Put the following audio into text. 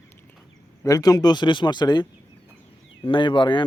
Welcome to Sri Smart Study. இன்னைக்கு பாருங்கள்,